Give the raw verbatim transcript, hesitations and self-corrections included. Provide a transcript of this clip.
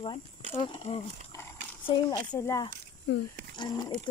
One? Oh. Oh. Same na sila. Hmm. And ito.